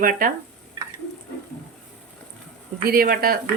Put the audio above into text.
বাটা, জিরে বাটা 2।